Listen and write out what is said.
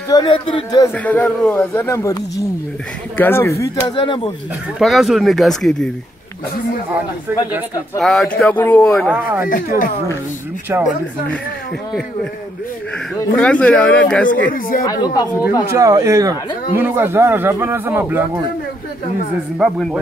Tone 3 days ndakarova sanamborichinja. Gasket. Vhita sanambovhita. Pakasori negasket here? Ah, toda kuriona. Ndiri muchawa, ndibvumidzi. Pakasori hauna gasket. Ndiri muchawa eka. Munhu ukazvara zvafanana samablango is a Zimbabwean.